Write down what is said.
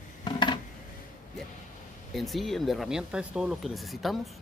Bien, en sí, en la herramienta es todo lo que necesitamos.